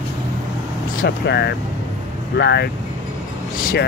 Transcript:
Subscribe, like, share.